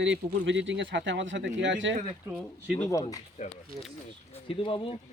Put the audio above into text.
এই পুকুর ভিজিটিং এর সাথে আমাদের সাথে কে আছে? সিধু বাবু। সিধু বাবু।